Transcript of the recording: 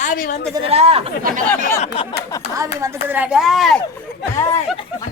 ஆவி வந்துக்குதுடா, ஆவி வந்துக்குதுடா. டேய் டேய்.